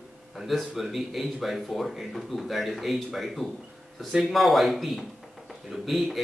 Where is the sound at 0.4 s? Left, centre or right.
Centre.